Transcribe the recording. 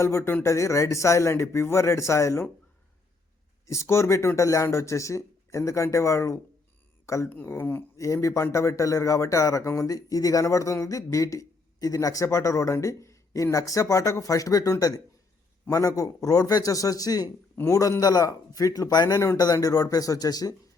Bit ఉంటుంది. Red soil అండి, pure red soil. Score bit ఉంటుంది ల్యాండ్ వచ్చేసి. ఎందుకంటే వాళ్ళు ఏం పంట పెట్టలేరు కాబట్టి ఆ రకంగా ఉంది. ఇది కనబడుతుంది బీటీ, ఇది నక్షపాట రోడ్ అండి. ఈ నక్షపాటకు ఫస్ట్ బిట్ ఉంటుంది. మనకు రోడ్ ఫేస్ వచ్చి 300 ఫీట్లు పైననే ఉంటుందండి రోడ్ ఫేస్ వచ్చేసి.